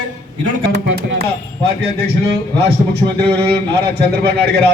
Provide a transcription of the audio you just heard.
Party అధ్యక్షులు, రాష్ట్ర ముఖ్యమంత్రి నారా చంద్రబాబు నాయుడు గారి.